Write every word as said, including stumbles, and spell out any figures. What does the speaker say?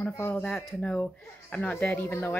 Want to follow that to know I'm not dead, even though I